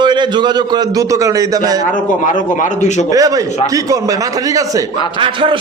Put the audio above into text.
হইলে যোগাযোগ করেন দ্রুত, কারণ এই দামে। আরো কম, আরো কম, আরো 200 কম। এ ভাই, কি কোন ভাই, মাথা ঠিক আছে? 18।